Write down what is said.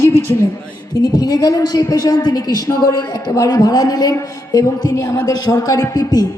ছিলেন, তিনি ফিরে গেলেন সেই পেশায়। তিনি কৃষ্ণনগরের একটা বাড়ি ভাড়া নিলেন এবং তিনি আমাদের সরকারি পিপি।